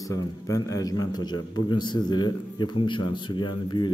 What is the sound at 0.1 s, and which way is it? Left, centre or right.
A man's voice, centre.